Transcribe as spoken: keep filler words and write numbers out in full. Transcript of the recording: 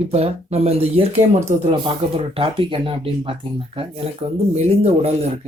இப்போ நம்ம இந்த இயற்கை மருத்துவத்தில் பார்க்க போகிற டாபிக் என்ன அப்படின்னு பார்த்தீங்கன்னாக்கா, எனக்கு வந்து மெலிந்த உடல் இருக்குது.